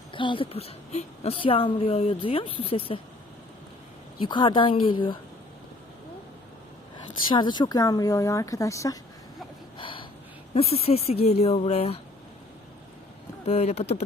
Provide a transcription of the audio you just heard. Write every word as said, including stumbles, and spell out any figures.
Kaldık burada. Hih, nasıl yağmur yağıyor, duyuyor musun sesi? Yukarıdan geliyor. Dışarıda çok yağmur yağıyor arkadaşlar. Nasıl sesi geliyor buraya? Böyle pıtı pıtı.